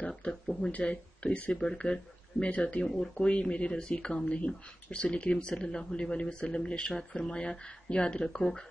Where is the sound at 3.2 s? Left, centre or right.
Left.